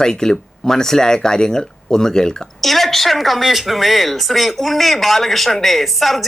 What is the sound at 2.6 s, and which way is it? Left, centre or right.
Speech, centre.